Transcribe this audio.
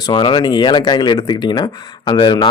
so அதனால் நீங்கள் ஏலக்காய்கள் எடுத்துக்கிட்டிங்கன்னா அந்த